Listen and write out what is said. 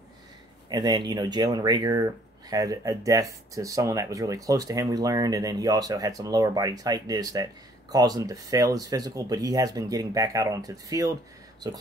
And then, you know, Jalen Raegor had a death to someone that was really close to him, we learned. And then he also had some lower body tightness that caused him to fail his physical, but he has been getting back out onto the field. So